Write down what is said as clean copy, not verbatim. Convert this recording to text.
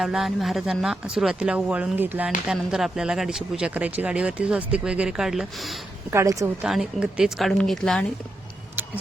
लावला आणि महाराजांना सुरुवातीला ओवाळून घेतला आणि त्यानंतर आपल्याला गाडीची पूजा करायची. गाडीवरती स्वस्तिक वगैरे काढायचं होतं आणि तेच काढून घेतलं आणि.